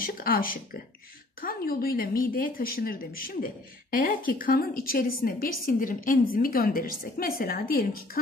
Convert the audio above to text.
Şık A şıkkı. Kan yoluyla mideye taşınır demiş. Şimdi eğer ki kanın içerisine bir sindirim enzimi gönderirsek, mesela diyelim ki kan